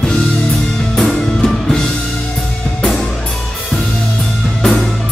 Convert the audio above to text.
(no speech)